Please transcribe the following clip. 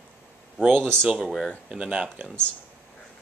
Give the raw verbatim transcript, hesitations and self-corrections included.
Roll the silverware in the napkins.